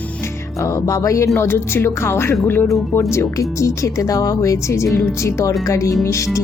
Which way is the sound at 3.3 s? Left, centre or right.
Left.